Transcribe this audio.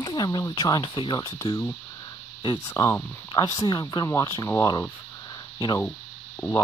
Something I'm really trying to figure out to do is, I've been watching a lot of, you know,